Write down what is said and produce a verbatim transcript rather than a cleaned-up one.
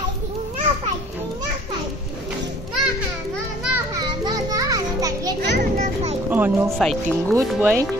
No fighting, no fighting. No, no, no, no, no, no fighting. Oh, no fighting. Good boy.